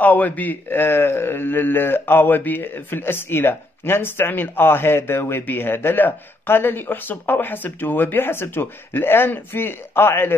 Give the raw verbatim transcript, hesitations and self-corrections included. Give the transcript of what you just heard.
A و B، A و B في الأسئلة، لا نستعمل A هذا و B هذا، لا. قال لي احسب A وحسبته و B حسبته. الآن في A على.